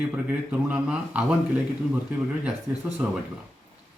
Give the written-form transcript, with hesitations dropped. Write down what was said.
प्रक्रियेत तरुणांना आवाहन केलं आहे की तुम्ही भरती प्रक्रियेत जास्तीत जास्त सहभागी व्हा.